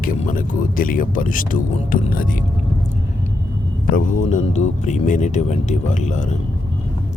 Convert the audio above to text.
మనకు తెలియపరుస్తూ ఉంటున్నది. ప్రభువునందు ప్రియమైనటువంటి వార్లారా,